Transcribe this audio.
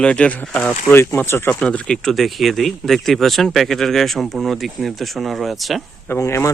লাইটের প্রয়োগ মাত্রাটা আপনাদেরকে একটু দেখিয়ে দিই। দেখতেই পাচ্ছেন প্যাকেটের গায়ে সম্পূর্ণ দিক নির্দেশনা রয়েছে এবং।